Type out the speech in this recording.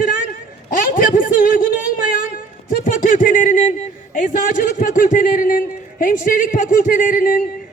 Altyapısı uygun olmayan tıp fakültelerinin, eczacılık fakültelerinin, hemşirelik fakültelerinin,